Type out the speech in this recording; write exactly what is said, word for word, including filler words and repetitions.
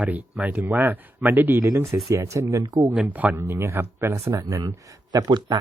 ริ หมายถึงว่ามันได้ดีในเรื่องเสียๆเช่นเงินกู้เงินผ่อนอย่างเงี้ยครับเป็นลักษณะนั้น แต่ปุตตะ